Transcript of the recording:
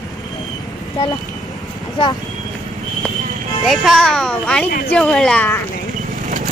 ଚାଲ ଆସ, ଦେଖ ବାଣିଜ୍ୟ ମେଳା।